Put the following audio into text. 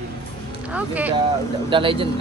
Oke. Udah legend.